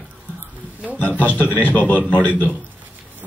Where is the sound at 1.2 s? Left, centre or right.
Left.